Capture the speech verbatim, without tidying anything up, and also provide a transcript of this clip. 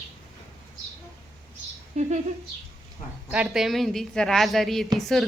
काढतंय मेहंदी. जरा आजारी येते सर.